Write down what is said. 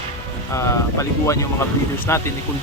Paliguan yung mga breeders natin.